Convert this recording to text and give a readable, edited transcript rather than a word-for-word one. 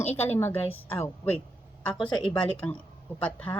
Ang ikalima, guys, oh, wait. Ako sa ibalik ang upat ha.